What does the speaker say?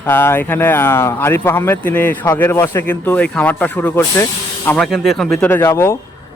এখানে আরিফ আহমেদ তিনি শখের বসে কিন্তু এই খামারটা শুরু করছে। আমরা কিন্তু এখন ভিতরে যাব।